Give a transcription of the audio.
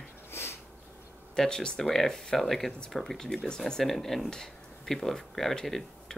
That's just the way I felt like it's appropriate to do business, and people have gravitated.